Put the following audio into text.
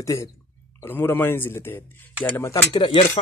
لتحت، العمود ما ينزل لتحت، يعني لما تعمل كده يرفع.